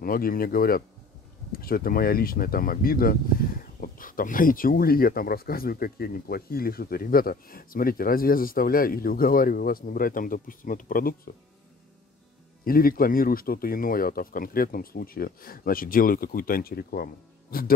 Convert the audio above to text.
Многие мне говорят, что это моя личная там обида. Вот там на эти ульи я там рассказываю, какие они плохие или что-то. Ребята, смотрите, разве я заставляю или уговариваю вас не брать там, допустим, эту продукцию? Или рекламирую что-то иное, а то в конкретном случае, значит, делаю какую-то антирекламу. Да.